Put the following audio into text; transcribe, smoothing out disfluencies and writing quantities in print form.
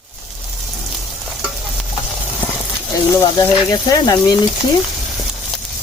এগুলো ভাজা হয়ে গেছে, নামিয়ে নিচ্ছি।